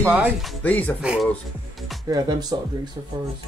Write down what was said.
These are for us. Yeah, them sort of drinks are for us.